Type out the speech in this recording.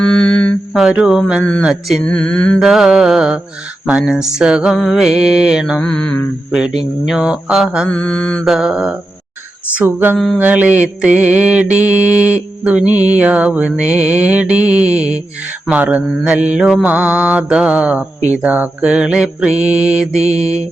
വരുമെന്ന ചിന്ത മനസ്സകം വേണം, വെടിഞ്ഞോ അഹന്ത. സുഖങ്ങളെ തേടി ദുനിയാവ് നേടി, മറന്നല്ലോ മാതാ പിതാക്കളെ പ്രീതി.